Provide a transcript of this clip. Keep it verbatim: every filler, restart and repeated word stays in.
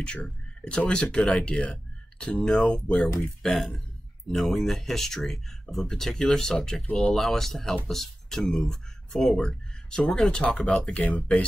Future, it's always a good idea to know where we've been. Knowing the history of a particular subject will allow us to help us to move forward. So we're going to talk about the game of baseball.